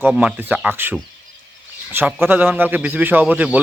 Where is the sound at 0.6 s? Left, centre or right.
Right.